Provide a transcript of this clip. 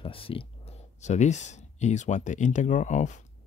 Plus c. So this is what the integral of.